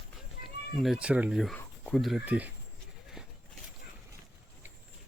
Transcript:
Natural view, કુદરતી.